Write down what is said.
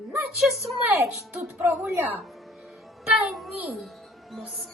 Наче смерч тут прогуляв. Та ні.